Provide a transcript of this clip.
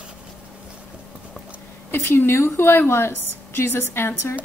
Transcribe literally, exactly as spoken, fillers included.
If you knew who I was, Jesus answered,